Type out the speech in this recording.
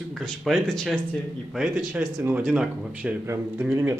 Короче, по этой части и по этой части, ну, одинаково вообще, прям до миллиметра.